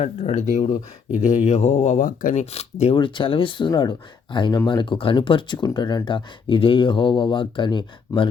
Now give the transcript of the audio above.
అంటున్నాడు దేవుడు. ఇదే యెహోవా వాక్కని దేవుడు చలవిస్తున్నాడు. ఆయన మనకు కనుపరుచుకుంటాడంట. ఇదే యెహోవా వాక్కని మనకు.